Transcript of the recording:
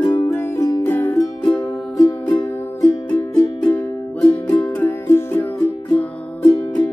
Great thou art. When Christ shall come.